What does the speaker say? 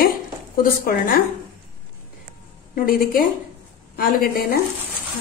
ಕುದಿಸ್ಕೊಳ್ಳೋಣ. ನೋಡಿ, ಇದಕ್ಕೆ ಆಲೂಗೆಡ್ಡೆನ.